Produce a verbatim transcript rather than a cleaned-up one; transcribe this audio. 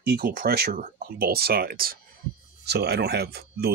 equal pressure on both sides. So I don't have those.